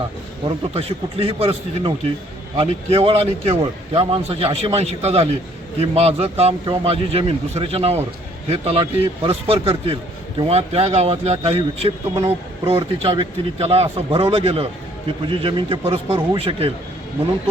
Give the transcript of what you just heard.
परंतु तशी कुठलीही परिस्थिती नव्हती आणि केवळ आणि केवळ त्या माणसाची अशी मानसिकता झाली की माझं काम किंवा माझी जमीन दुसऱ्याच्या नावावर हे तलाठी परस्पर करतील किंवा त्या गावातल्या काही विक्षिप्त मनोप्रवृत्तीच्या व्यक्तींनी त्याला असं भरवलं गेलं की तुझी जमीन ते परस्पर होऊ शकेल म्हणून तो.